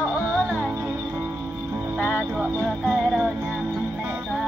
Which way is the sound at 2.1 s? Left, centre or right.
Centre.